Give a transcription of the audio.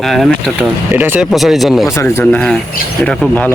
হ্যাঁ, মিস্টার টল। এটা হচ্ছে প্রচারের জন্য। প্রচারের জন্য, হ্যাঁ, এটা খুব ভালো।